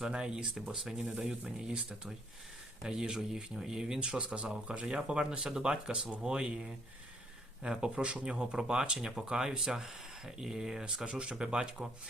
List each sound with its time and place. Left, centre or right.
0.1 s speech: centre
1.7 s speech: right
2.8 s speech: centre